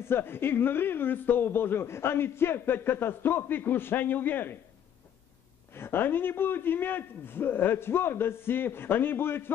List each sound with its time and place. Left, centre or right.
0.0 s speech: left
5.7 s speech: left